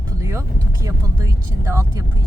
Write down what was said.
Yapılıyor. TOKİ yapıldığı için de altyapı.